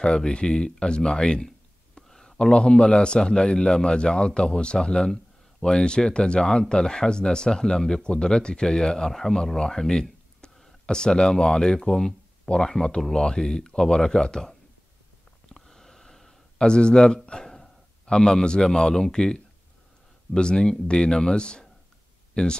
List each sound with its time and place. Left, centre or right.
0.0 s a man's voice: centre
2.0 s a sound: centre
2.3 s a man's voice: centre
15.5 s gasp: centre
18.0 s a man's voice: centre